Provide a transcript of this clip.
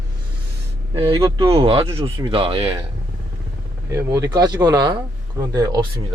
예, 이것도 아주 좋습니다. 예, 뭐 어디 까지거나 그런 데 없습니다.